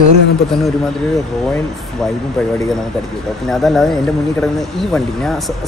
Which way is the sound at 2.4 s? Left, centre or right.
Centre.